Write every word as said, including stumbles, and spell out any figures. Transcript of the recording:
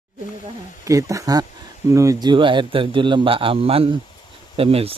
Kita menuju air terjun Lembah Aman, pemirsa.